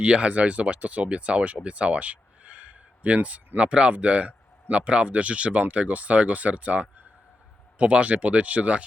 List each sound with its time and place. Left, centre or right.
0.0 s speech: right